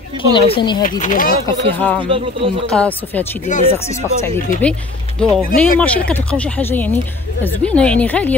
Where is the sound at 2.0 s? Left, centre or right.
Centre.